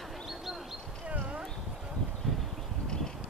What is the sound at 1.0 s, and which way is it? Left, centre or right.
Dog, right.